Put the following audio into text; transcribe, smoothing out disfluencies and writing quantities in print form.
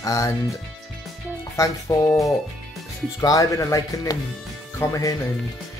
And thanks for subscribing and liking and commenting and